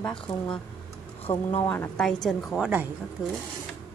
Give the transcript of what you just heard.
Bác không no là tay chân khó đẩy các thứ.